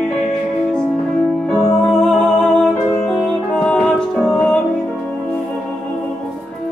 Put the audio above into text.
Matucat Dominum.